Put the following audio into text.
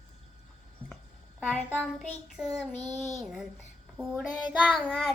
빨간 피크민은 불에 강하지.